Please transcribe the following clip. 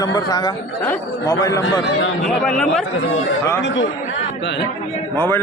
Number सांगा, mobile number. Mobile number. हा, mobile.